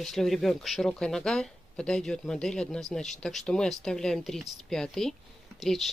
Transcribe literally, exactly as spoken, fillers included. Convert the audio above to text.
Если у ребенка широкая нога, подойдет модель однозначно. Так что мы оставляем тридцать пятый, тридцать.